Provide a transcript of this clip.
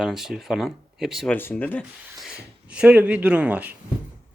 Garantisi falan. Hepsi var içinde de. Şöyle bir durum var.